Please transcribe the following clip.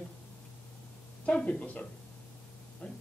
10 picosecond, right?